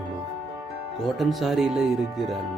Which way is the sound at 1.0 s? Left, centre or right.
Centre.